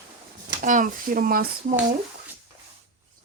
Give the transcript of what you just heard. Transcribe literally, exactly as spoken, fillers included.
М фірма Smoke.